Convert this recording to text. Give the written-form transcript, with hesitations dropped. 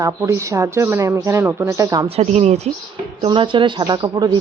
কাপড়ের সাহায্য, মানে আমি এখানে নতুন একটা গামছা দিয়ে নিয়েছি, তোমরা চাইলে সাদা কাপড়ও।